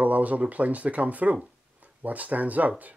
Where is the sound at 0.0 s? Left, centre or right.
Right.